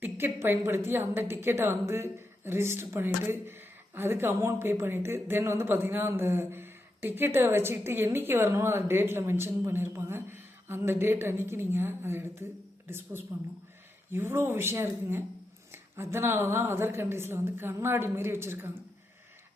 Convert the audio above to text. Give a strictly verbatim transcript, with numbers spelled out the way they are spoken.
Ticket பயன்படுத்தி அந்த டிக்கெட்டை வந்து ரிஜிஸ்டர் பண்ணிவிட்டு அதுக்கு அமௌண்ட் பே பண்ணிவிட்டு தென் வந்து பார்த்திங்கன்னா அந்த டிக்கெட்டை வச்சுக்கிட்டு என்றைக்கு வரணும்னு அந்த டேட்டில் மென்ஷன் பண்ணியிருப்பாங்க. அந்த டேட் அன்றைக்கி நீங்கள் அதை எடுத்து டிஸ்போஸ் பண்ணணும். இவ்வளோ விஷயம் இருக்குங்க. அதனால தான் அதர் கண்ட்ரீஸில் வந்து கண்ணாடி மாரி வச்சுருக்காங்க.